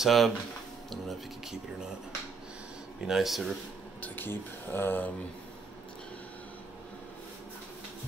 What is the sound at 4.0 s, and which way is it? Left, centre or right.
Speech, left.